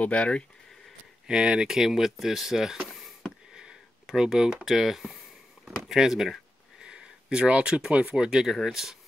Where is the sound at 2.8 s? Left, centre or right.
Centre.